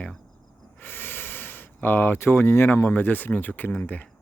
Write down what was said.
좋은 인연 한번 맺었으면 좋겠는데.